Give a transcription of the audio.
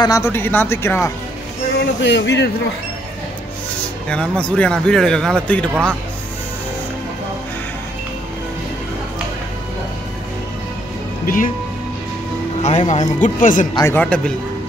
நான் தூக்கிறேன் வா. வீடியோ எடுத்துட்டு வா. என் நண்பன் சூர்யா நான் வீடியோ எடுக்கிறதுனால தூக்கிட்டு போகிறான். Bill. I am good person. I got a bill.